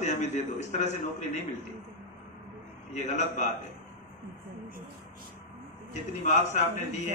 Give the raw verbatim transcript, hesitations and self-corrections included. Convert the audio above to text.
हमें दे दो, इस तरह से नौकरी नहीं मिलती। ये गलत बात है। जितनी मार्क्स आपने ली है।